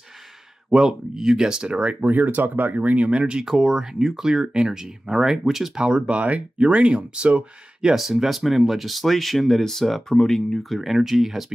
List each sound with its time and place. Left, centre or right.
0.7 s speech: centre
2.0 s speech: right
3.4 s speech: centre
5.8 s speech: right
7.9 s speech: centre